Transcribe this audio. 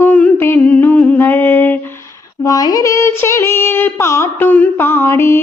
പെണ്ണുങ്ങൾ വയലിൽ ചെളിയിൽ പാട്ടും പാടി.